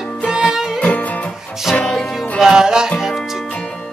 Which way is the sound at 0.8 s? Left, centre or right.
Left.